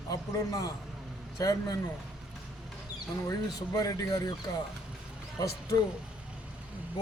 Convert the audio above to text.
అప్పుడున్న చైర్మన్ మన వైవి సుబ్బారెడ్డి గారి యొక్క ఫస్ట్.